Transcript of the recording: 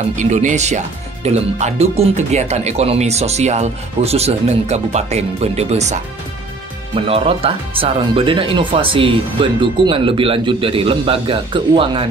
Indonesia dâlem adukung kegiatan ekonomi sosial, khususnya neng Kabupaten Bândâbâsa. Menorota sareng bâdâna inovasi bân dukungan lebih lanjut dari lembaga keuangan.